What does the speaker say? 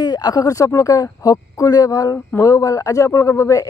আশা কৰিছোঁ আপোনালোকে সকলোৱে ভাল, ময়ো ভাল। আজি আপোনালোকৰ বাবে।